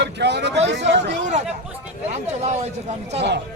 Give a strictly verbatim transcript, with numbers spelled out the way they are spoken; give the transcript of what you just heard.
खेळा. पैसे देऊ नका, आमचं लावायचं काम, चला.